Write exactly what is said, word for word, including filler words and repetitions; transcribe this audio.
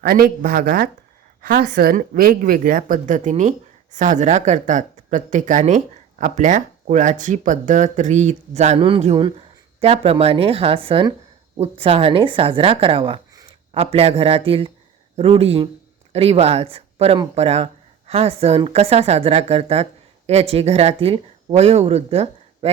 अनेक भागात हा सण वेगवेगळ्या पद्धतीने साजरा करतात. प्रत्येकाने आपल्या कुळाची पद्धत, रीत जाणून घेऊन त्याप्रमाणे हा सण उत्साहाने साजरा करावा. आपल्या घरातील रूढी, रिवाज, परंपरा, हा सण कसा साजरा करतात याचे घरातील वयोवृद्ध.